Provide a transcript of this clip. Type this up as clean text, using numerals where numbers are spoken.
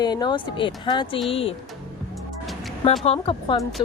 Reno 11 5G มาพร้อมกับความจุ